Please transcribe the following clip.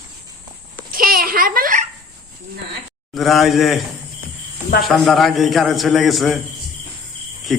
খেয়ে হারবে না। বন্ধুরা, এই যে সন্ধ্যার আগেই কারেন্ট চলে গেছে। কি।